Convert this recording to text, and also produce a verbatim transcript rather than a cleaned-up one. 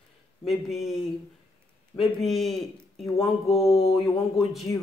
Maybe maybe you wan go you wan go G.